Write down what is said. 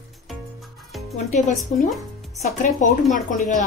1 table spoon ಸಕ್ಕರೆ powder ಮಾಡ್ಕೊಂಡಿರೋ.